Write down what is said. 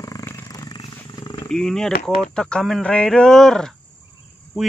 Ini ada kotak Kamen Rider. Wih.